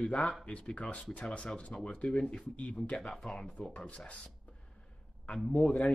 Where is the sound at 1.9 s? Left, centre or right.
Left.